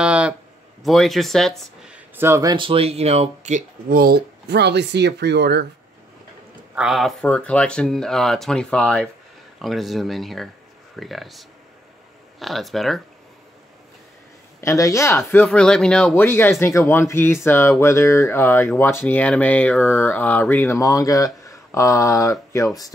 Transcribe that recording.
Voyager sets. So eventually, you know, we'll probably see a pre-order for collection 25. I'm going to zoom in here for you guys. Ah, that's better. And yeah, feel free to let me know, what do you guys think of One Piece, whether you're watching the anime or reading the manga. You know,